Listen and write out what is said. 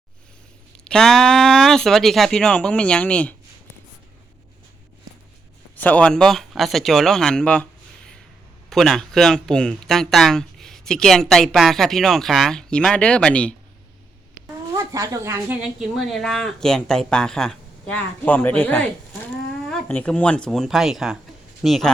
ค่ะ สวัสดีค่ะพี่น้องเบิ่งแม่นหยังนี่สะอ่อนบ่อาสจอลอหันบ่พู้นน่ะ เครื่องปรุงต่างๆสิแกงไตปลาค่ะพี่น้องค่ะหิมาเด้อบัดนี้ สาวจงอางแค่ยังกินเมื่อนี่ล่ะ แกงไตปลาค่ะ จ้า พร้อมแล้วเด้อค่ะ อันนี้คือม้วนสมุนไพรค่ะ นี่ค่ะ